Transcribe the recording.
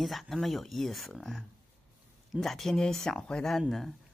你咋那么有意思呢？你咋天天想坏蛋呢？